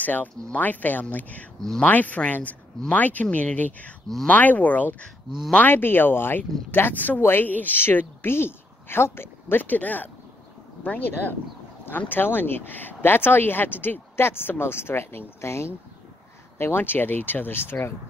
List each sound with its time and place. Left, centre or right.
0.0 s speech: left
5.7 s speech: left
7.2 s speech: left
7.4 s speech: left
7.9 s speech: left
14.1 s speech: left
16.5 s speech: left